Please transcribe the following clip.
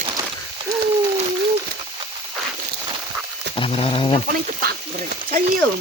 Aram, aram, aram, aram. Paling ketat, bre. Saya.